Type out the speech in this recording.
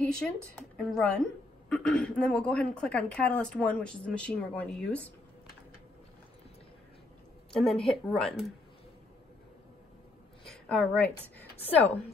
Patient and run. And then we'll go ahead and click on Catalyst 1, which is the machine we're going to use. And then hit run. All right, so